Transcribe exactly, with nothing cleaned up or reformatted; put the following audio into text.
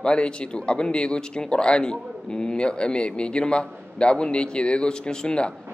Mala yace to abin da yazo cikin Qur'ani mai girma da abin da yake yazo cikin sunna.